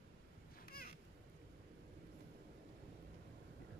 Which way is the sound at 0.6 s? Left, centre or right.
Left.